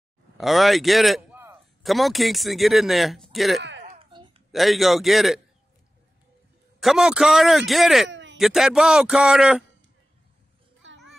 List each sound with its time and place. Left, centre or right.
0.4 s a man's voice: centre
3.8 s a sound: right
4.5 s a man's voice: centre
6.8 s a man's voice: centre
8.1 s a sound: right
8.4 s a man's voice: centre